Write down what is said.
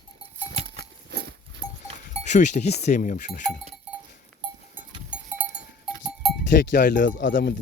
Şu işte hiç sevmiyorum şunu. Tek yaylı adamın.